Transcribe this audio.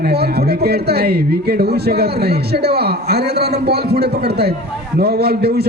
Wicket नाही, wicket होऊ शकत नाही. लक्ष ठेवा, आर्यन राणा बॉल पुढे पकडतायत. नो बॉल देऊ.